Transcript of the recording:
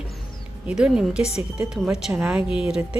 ಇದು ನಿಮಗೆ ಸಿಗುತ್ತೆ, ತುಂಬ ಚೆನ್ನಾಗಿ ಇರುತ್ತೆ.